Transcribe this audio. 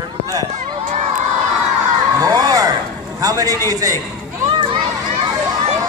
Less. More. How many do you think?